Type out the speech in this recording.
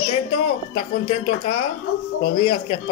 ¿Contento? ¿Estás contento acá? Los días que has